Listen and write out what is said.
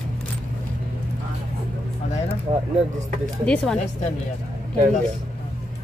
No, this. This one. That's 10 riyal. 10 riyal.